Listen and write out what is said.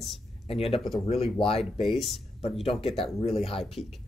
And you end up with a really wide base, but you don't get that really high peak.